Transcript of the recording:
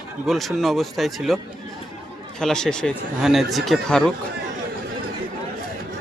গোলশূন্য অবস্থায় ছিল, খেলা শেষ হয়েছে। এখানে জিকে ফারুক।